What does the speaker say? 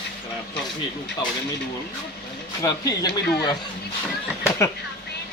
ขนาดช่องพี่ลูกเต่ายังไม่ดู ขนาดพี่ยังไม่ดูอ่ะ